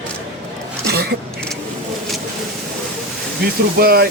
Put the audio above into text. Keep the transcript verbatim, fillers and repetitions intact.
वीस रुपये.